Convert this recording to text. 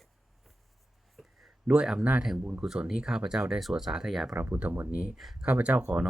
ด้วยอำนาจแห่งบุญกุศลที่ข้าพเจ้าได้สวดสาธยายพระพุทธมนต์นี้ ข้าพเจ้าขอน้